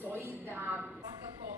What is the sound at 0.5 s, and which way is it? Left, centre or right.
Speech, right.